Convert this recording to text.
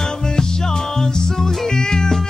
Mission, so here.